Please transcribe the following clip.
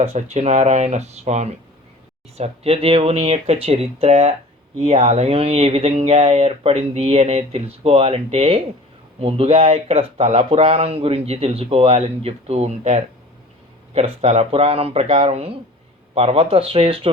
సత్యనారాయణ స్వామి. సత్యదేవుని యొక్క చరిత్ర, ఈ ఆలయం ఏ విధంగా ఏర్పడింది అనేది తెలుసుకోవాలంటే ముందుగా ఇక్కడ స్థల పురాణం గురించి తెలుసుకోవాలని చెప్తూ ఉంటారు. ఇక్కడ స్థల పురాణం ప్రకారం పర్వత శ్రేష్ఠుడు.